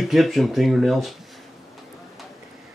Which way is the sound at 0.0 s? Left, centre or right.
Centre.